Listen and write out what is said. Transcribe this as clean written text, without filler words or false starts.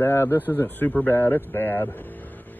Bad. This isn't super bad. It's bad.